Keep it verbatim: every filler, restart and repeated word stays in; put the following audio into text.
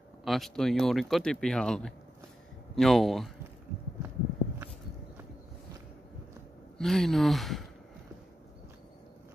Astuin juuri kotipihalle. Joo. Näin on.